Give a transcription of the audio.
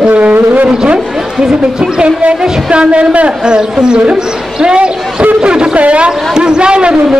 verici bizim için. Kendilerine şükranlarımı sunuyorum ve tüm çocuklara bizlerle birlikte.